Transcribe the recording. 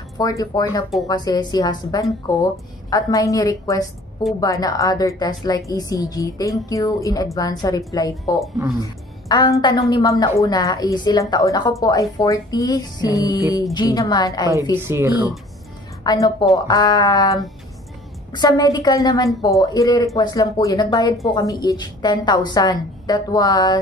44 na po kasi si husband ko at may ni-request po ba na other test like ECG? Thank you in advance sa reply po. Ang tanong ni ma'am na una is ilang taon? Ako po ay 40, si G naman ay 50. Ano po, sa medical naman po, i-request lang po yun. Nagbayad po kami each 10,000. That was